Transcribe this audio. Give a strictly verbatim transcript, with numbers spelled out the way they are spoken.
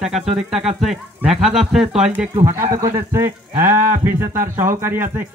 তাকাচ্ছে, ওদিক তাকাচ্ছে, দেখা যাচ্ছে তল দিয়ে একটু ফাঁকা তো দিচ্ছে। হ্যাঁ, পিছে তার সহকারী আছে।